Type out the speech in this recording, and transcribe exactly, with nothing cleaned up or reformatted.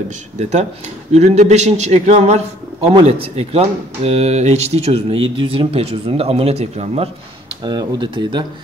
Bir detay. Üründe beş inç ekran var. AMOLED ekran. E, H D çözünürlüğünde, yedi yüz yirmi p çözünürlüğünde AMOLED ekran var. E, o detayı da.